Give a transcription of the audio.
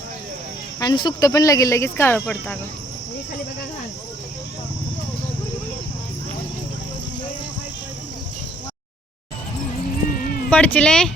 आणि सुकतं पण लगेच लगेच काळं पडतं अगं. पडचिले.